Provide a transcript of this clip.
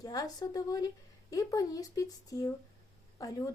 М'ясо доволі і поніс під стіл. А люди.